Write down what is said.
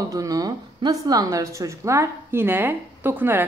Olduğunu nasıl anlarız çocuklar? Yine dokunarak.